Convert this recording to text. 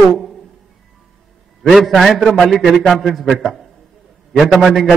రేపు సాయంత్రం మళ్ళీ టెలికాన్ఫరెన్స్ పెడతా. ఎంతమందిని?